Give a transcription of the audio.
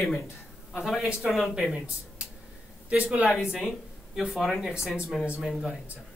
Payment अथवा external payments, त्यसको लागि चाहिँ यो foreign exchange management गरिन्छ।